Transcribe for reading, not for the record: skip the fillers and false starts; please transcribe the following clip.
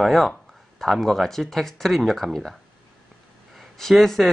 하여 다음과 같이 텍스트를 입력합니다. CSS.